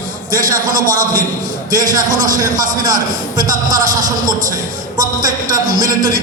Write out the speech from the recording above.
দেশ এখনো পরাধীন, দেশ এখনো শেখ হাসিনার প্রেতাত্মারা শাসন করছে। প্রত্যেকটা মিলিটারি।